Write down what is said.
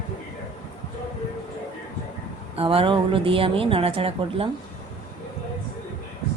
আবারও ওগুলো দিয়ে আমি নাড়াচাড়া করলাম।